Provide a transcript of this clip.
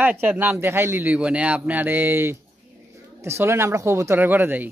আচ্ছা, নাম দেখাইলি লইব না আপনার এই। তো চলেন আমরা কবুতরের ঘরে যাই।